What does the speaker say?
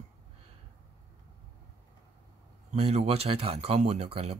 ไม่รู้ว่าใช้ฐานข้อมูลเดียวกันหรือ